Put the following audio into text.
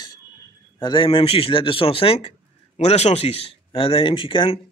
هذا ما يمشيش لا 205 ولا 106، هذا يمشي كان.